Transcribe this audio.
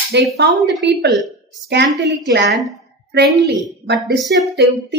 They found the people scantily clad, friendly but deceptive.